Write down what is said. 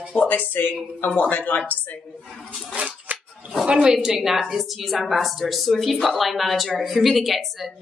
what they see and what they'd like to see. One way of doing that is to use ambassadors. So if you've got a line manager who really gets it,